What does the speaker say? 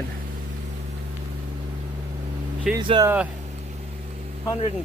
She's 100.